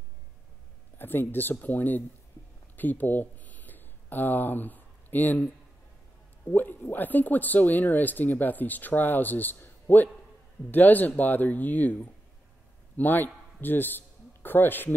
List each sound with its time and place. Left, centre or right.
0.9 s speech: left
2.7 s a sound: left
6.5 s a man's voice: left